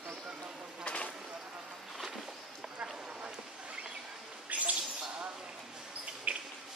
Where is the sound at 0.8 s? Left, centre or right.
Left.